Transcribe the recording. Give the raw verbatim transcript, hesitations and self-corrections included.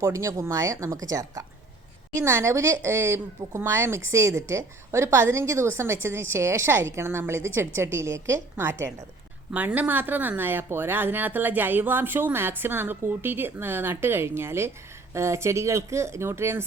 പൊടിഞ്ഞ കുമ്മായം നമുക്ക് ചേർക്കാം. ഈ നനവിൽ കുമ്മായം മിക്സ് ചെയ്തിട്ട് ഒരു പതിനഞ്ച് ദിവസം വെച്ചതിന് ശേഷമായിരിക്കണം നമ്മളിത് ചെടിച്ചട്ടിയിലേക്ക് മാറ്റേണ്ടത്. മണ്ണ് മാത്രം നന്നായാൽ പോരാ, അതിനകത്തുള്ള ജൈവാംശവും മാക്സിമം നമ്മൾ കൂട്ടിയിട്ട് നട്ട് കഴിഞ്ഞാൽ ചെടികൾക്ക് ന്യൂട്രിയൻസ്.